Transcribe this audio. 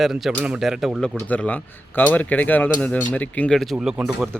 இருந்துச்சு அப்படின்னா நம்ம டேரெக்டாக உள்ளே கொடுத்துடலாம். கவர் கிடைக்காதனால தான் இந்த மாதிரி கிங் அடித்து உள்ளே கொண்டு போகிறதுக்கு.